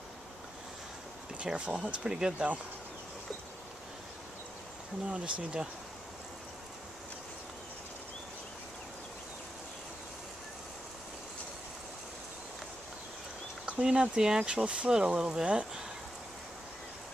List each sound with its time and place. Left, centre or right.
1.4 s speech: right
2.3 s speech: right
5.0 s speech: right
13.7 s speech: centre